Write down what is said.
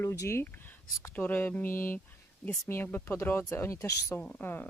Ludzi, z którymi jest mi jakby po drodze. Oni też są.